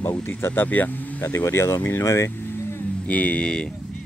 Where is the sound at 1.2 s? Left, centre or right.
Left.